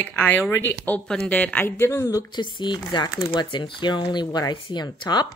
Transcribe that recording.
I already opened it. I didn't look to see exactly what's in here, only what I see on top.